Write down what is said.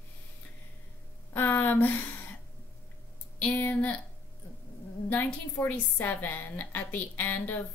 In 1947, at the end of